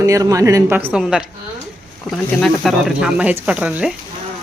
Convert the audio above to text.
ನೀರು ಮಾವಿನ ಹಣ್ಣಿನ ಬಾಕ್ಸ್ ತೊಗೊಂಬಂದಾರ. ಕುತ್ಕೊಂಡು ತಿನ್ನಾಕತ್ತಾರ ನೋಡ್ರಿ. ಅಮ್ಮ ಹೆಚ್ಚು ಕೊಟ್ರಲ್ರಿ.